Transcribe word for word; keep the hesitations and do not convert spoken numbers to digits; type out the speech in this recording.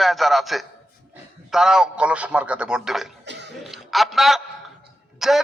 যারা আছে তারাও কলস মার্কাতে ভোট দেবে। আপনার যে।